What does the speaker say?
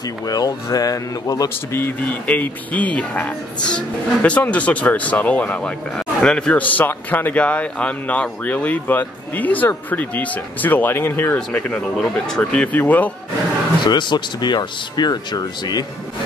You will, than what looks to be the AP hats. This one just looks very subtle, and I like that. And then if you're a sock kind of guy, I'm not really, but these are pretty decent. You see the lighting in here is making it a little bit tricky, if you will. So this looks to be our Spirit jersey.